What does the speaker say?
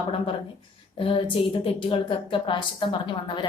പറഞ്ഞ് ചെയ്ത തെറ്റുകൾക്കൊക്കെ പ്രായശ്ചിത്തം പറഞ്ഞ് വന്നവരാ.